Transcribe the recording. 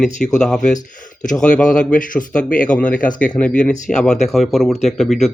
নিচ্ছি, খোদা হাফেজ। তো সকলে ভালো থাকবে, সুস্থ থাকবে, এ কামনা রেখে আজকে এখানে বিদায় নিচ্ছি। আবার দেখা হবে পরবর্তী একটা ভিডিও।